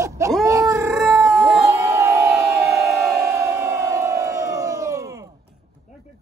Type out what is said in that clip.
Ура!